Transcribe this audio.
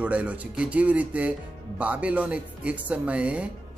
જોડાયેલો છે કે જેવી રીતે બાબેલોન એક સમયે.